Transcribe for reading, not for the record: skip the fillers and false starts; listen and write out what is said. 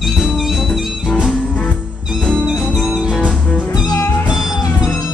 (no speech)